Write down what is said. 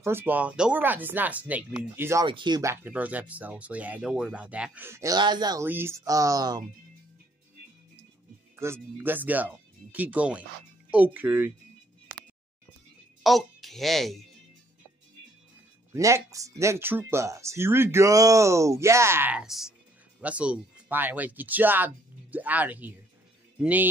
First of all, don't worry about this. Not Snake. It's already killed back in the first episode, so yeah, don't worry about that. And last not least, let's go. Keep going. Okay. Okay. Next Troopers. Here we go. Yes. Russell, fire away. Get your job out of here.